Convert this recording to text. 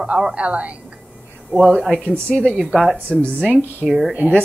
Our alloying. Well, I can see that you've got some zinc here, and this